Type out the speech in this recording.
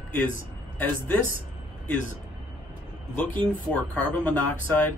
Is as this is looking for carbon monoxide.